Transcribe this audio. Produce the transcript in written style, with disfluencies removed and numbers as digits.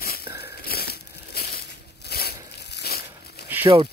Showed